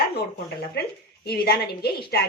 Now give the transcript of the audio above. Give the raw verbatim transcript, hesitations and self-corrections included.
ನೋಡ್ಕೊಂಡ್ರಲ್ಲ friends, ಈ ವಿಧಾನ ನಿಮಗೆ ಇಷ್ಟ.